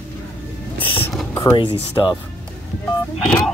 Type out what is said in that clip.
Crazy stuff.